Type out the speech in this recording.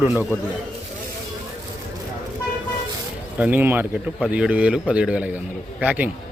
ఉండవు కొద్దిగా. Running market 17,000, 17,500 packing.